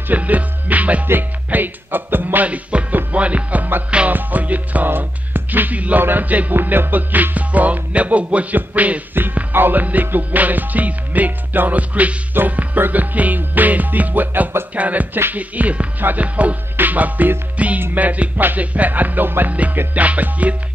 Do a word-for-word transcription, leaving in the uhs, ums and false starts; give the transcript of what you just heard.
Your lips, meet my dick, pay up the money for the running of my cum on your tongue. Juicy low down J will never get sprung. Never was your friend, see? All a nigga want is cheese. McDonald's, Crystals, Burger King, Wendy's, whatever kind of check it is. Charging hosts is my biz. D Magic Project Pat, I know my nigga down for his.